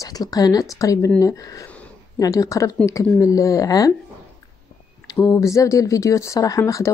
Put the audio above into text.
فتحت القناة تقريبا، يعني قربت نكمل عام، وبزاف ديال الفيديوهات الصراحة ما.